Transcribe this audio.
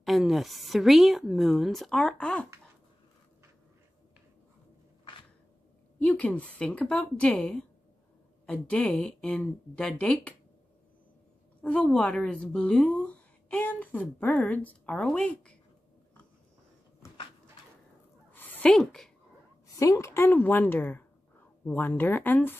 And the three moons are up. You can think about day, a day in the dake. The water is blue and the birds are awake. Think, think and wonder, wonder and